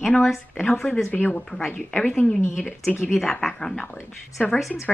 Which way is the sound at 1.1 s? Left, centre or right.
Left.